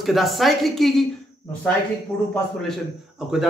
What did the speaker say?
که دا cyclic کیږي نو cyclic photophosphorylation، او که دا.